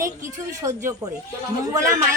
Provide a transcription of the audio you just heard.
কিছুই সহ্য করে মঙ্গলা মায়ের।